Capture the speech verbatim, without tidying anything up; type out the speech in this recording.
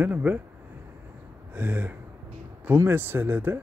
Ve e, bu meselede.